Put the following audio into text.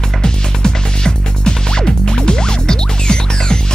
(no speech)